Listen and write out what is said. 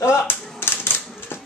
Ça va.